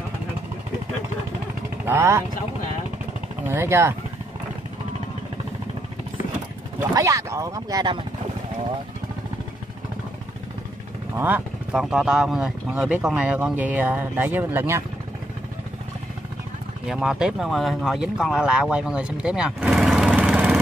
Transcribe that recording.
Đó. Mọi người thấy chưa? Rồi da, trời ơi, ngóc ra đâm rồi. Đó, con to to mọi người. Mọi người biết con này là con gì để với bình luận nha. Giờ mò tiếp nữa mọi người, ngồi dính con lạ lạ quay mọi người xem tiếp nha.